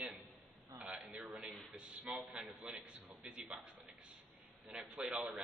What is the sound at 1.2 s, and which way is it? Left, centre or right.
A man's voice, centre.